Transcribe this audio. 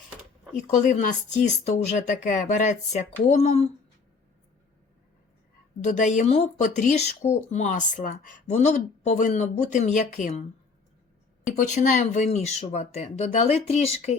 І коли в нас тісто вже таке береться комом, додаємо потрішку масла. Воно повинно бути м'яким. І починаємо вимішувати. Додали трішки.